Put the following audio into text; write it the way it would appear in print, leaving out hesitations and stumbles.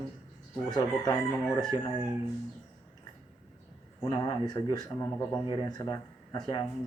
Uusal po tayo ng mga orasyon ay una ay sa Diyos Ama makapangyarihan sa lahat na siya ang